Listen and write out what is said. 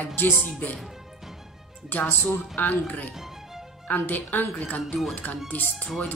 Jezebel. They are so angry, and the angry can do what? Can destroy the